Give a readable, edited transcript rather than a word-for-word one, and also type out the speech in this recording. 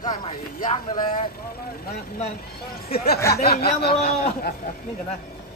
那买一样的嘞。那一样的喽，那个呢？